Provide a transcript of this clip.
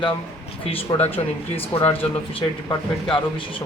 Fish production increase করার জন্য fishery ডিপার্টমেন্টকে আরও বেশি।